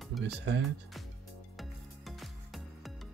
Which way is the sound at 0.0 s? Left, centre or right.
Centre.